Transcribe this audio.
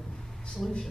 solution.